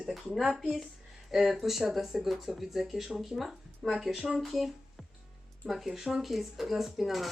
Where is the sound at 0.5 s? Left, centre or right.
Centre.